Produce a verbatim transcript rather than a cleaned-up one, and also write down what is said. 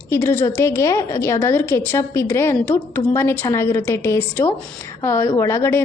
ಇದ್ರ ಜೊತೆಗೆ ಯಾವುದಾದ್ರೂ ಕೆಚಪ್ ಇದ್ದರೆ ಅಂತೂ ತುಂಬಾ ಚೆನ್ನಾಗಿರುತ್ತೆ ಟೇಸ್ಟು. ಒಳಗಡೆ.